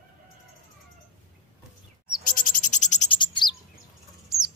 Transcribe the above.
(no speech)